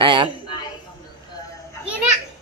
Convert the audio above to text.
Ai ạ?